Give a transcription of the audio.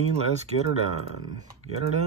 Let's get her done. Get her done.